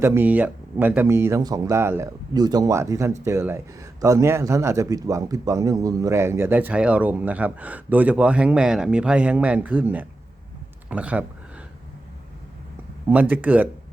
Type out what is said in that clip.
จะมีทั้งสองด้านแหละอยู่จังหวะที่ท่านจะเจออะไร ตอนเนี้ยท่านอาจจะผิดหวังผิดหวังอย่างรุนแรงอย่าได้ใช้อารมณ์นะครับ โดยเฉพาะ Hanged Man มีไพ่ Hanged Man ขึ้นเนี่ย นะครับ มันจะเกิด